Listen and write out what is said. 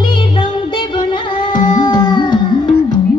রং দেব না।